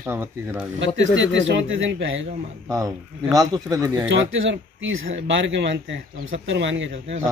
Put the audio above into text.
हाँ, 32 दिन आ गए। 32, 33, 34 दिन पे आएगा माल। हाँ, माल तो उससे पहले नहीं आएगा। 34 और 30 बार के मानते हैं तो हम 70 मान के चलते हैं।